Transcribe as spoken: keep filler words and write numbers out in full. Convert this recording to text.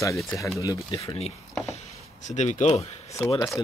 Decided to handle a little bit differently. So there we go. So what that's gonna